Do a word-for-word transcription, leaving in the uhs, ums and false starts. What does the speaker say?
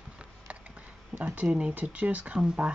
I do need to just come back.